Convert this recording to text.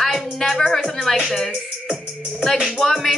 I've never heard something like this. Like, what made